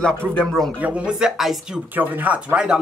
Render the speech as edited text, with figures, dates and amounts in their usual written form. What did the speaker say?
I prove them wrong. Yeah, wɔn ho sɛ Ice Cube, Kevin Hart, Ryder.